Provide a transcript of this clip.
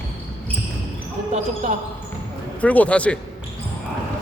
좁다 좁다. 풀고 다시.